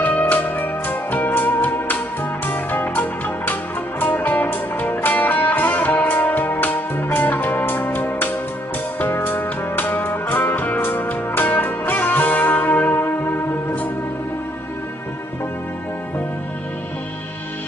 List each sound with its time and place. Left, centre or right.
0.0 s music: left